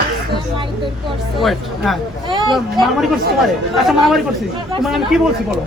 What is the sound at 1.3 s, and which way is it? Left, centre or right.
Speech, centre.